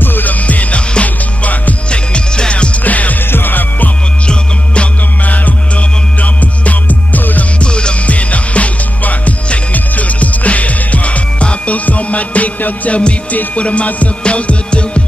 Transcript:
Put 'em in the whole spot. Take me down, down to my bumper, jug 'em, fuck 'em, I don't love 'em, dump 'em, stump 'em. Put 'em in the whole spot. Take me to the sad spot. Poppers on my dick, now tell me, bitch, what am I supposed to do?